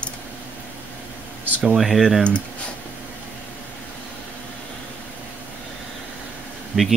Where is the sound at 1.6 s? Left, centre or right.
Centre.